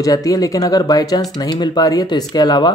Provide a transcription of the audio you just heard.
जाती है। लेकिन अगर बाय चांस नहीं मिल पा रही है तो इसके अलावा।